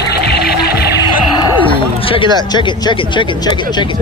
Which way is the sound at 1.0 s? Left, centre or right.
Centre.